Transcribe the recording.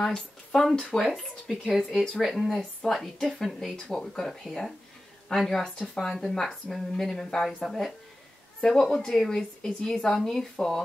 Nice fun twist because it's written this slightly differently to what we've got up here, and you're asked to find the maximum and minimum values of it. So what we'll do is use our new form.